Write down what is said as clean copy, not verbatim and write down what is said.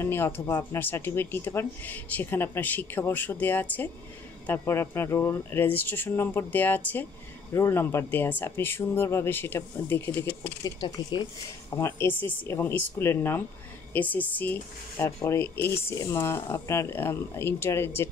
অথবা আপনার সার্টিফিকেট নিতে পারেন। সেখানে আপনার শিক্ষাবর্ষ দেওয়া আছে, তারপর আপনার role registration number দেওয়া আছে, রোল নাম্বার দেওয়া আছে। আপনি সুন্দরভাবে সেটা দেখে দেখে প্রত্যেকটা থেকে আমার এসএসসি এবং স্কুলের নাম, এসএসসি, তারপরে এই আপনার ইন্টারের যে।